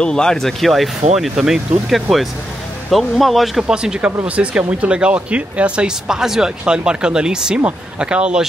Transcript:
Celulares aqui, ó, iPhone também, tudo que é coisa. Então, uma loja que eu posso indicar pra vocês que é muito legal aqui é essa Spazio, que tá ali marcando ali em cima. Aquela loja.